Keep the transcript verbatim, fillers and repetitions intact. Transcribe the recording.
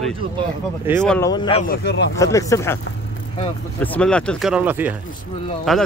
اي والله والنعم. خذ لك سبحه. بسم الله، تذكر الله فيها. بسم الله. هلا.